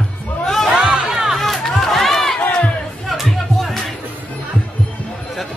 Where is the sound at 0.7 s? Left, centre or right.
Right.